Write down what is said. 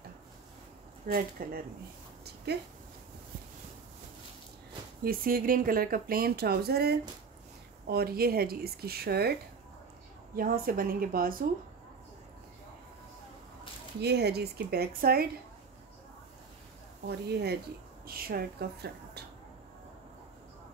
Red colour में, ठीक है। ये सी ग्रीन कलर का प्लेन ट्राउज़र है और ये है जी इसकी शर्ट, यहाँ से बनेंगे बाजू। ये है जी इसकी बैक साइड और ये है जी शर्ट का फ्रंट।